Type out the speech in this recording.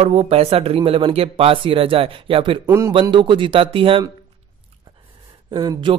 वो पैसा ड्रीम 11 के पास ही रह जाए, या फिर उन बंदों को जिताती है जो।